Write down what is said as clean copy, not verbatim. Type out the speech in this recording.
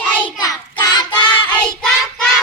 ऐका, काका ऐका.